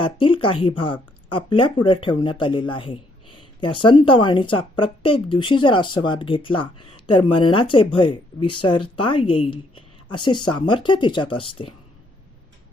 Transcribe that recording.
त्यातील काही भाग आपल्यापुढे ठेवण्यात आलेला आहे. त्या संतवाणीचा प्रत्येक दिवशी जर आस्वाद घेतला तर मरणाचे भय विसरता येईल असे सामर्थ्य त्याच्यात असते.